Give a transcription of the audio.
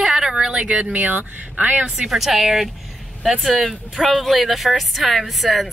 Had a really good meal. I am super tired. That's probably the first time since